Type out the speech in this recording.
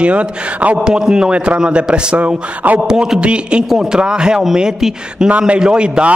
Adiante, ao ponto de não entrar na depressão, ao ponto de encontrar realmente na melhor idade.